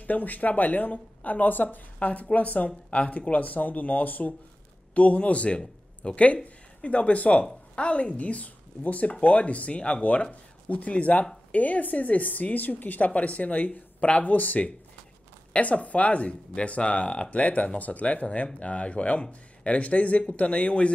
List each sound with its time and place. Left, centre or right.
0.0 s speech: left
2.0 s a woman's voice: left
4.9 s a woman's voice: left